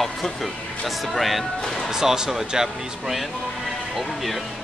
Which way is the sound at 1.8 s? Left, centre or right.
Centre.